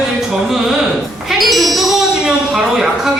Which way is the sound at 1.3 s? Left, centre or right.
Centre.